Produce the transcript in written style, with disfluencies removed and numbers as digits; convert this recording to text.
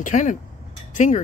Kind of finger.